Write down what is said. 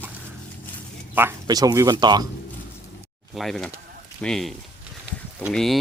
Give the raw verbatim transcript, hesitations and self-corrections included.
ไปไปชมวิวกันต่อ ไล่ไปกัน นี่ ตรงนี้